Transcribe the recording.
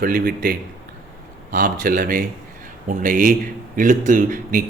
சொல்லிவிட்டேன். ஆம் செல்லமே, உன்னை இழுத்து நீ.